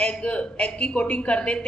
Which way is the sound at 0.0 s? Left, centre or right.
Left.